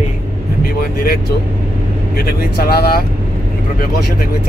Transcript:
En vivo, en directo. Yo tengo instalada en mi propio coche, tengo instalada.